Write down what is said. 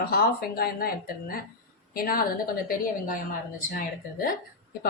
Half வெங்காயம் தான் எடுத்திருந்தேன். ஏன்னா அது வந்து கொஞ்சம் பெரிய வெங்காயமாக இருந்துச்சு நான் எடுத்தது. இப்போ.